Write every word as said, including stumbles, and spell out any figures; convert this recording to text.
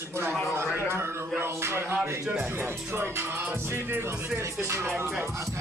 One of the hottest judges, yeah, she's one of the hottest judges in Detroit. But she did the sentence in that case.